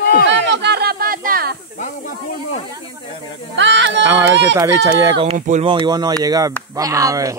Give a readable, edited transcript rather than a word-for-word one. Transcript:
¡Vamos, garrapata! ¡Vamos, Juan Pulmo! ¡Vamos! Vamos a ver si esta bicha llega con un pulmón y vos no llegás. Vamos a ver.